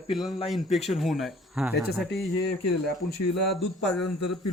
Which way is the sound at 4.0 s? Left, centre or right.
Left.